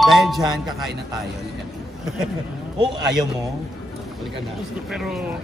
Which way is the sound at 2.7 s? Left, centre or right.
Centre.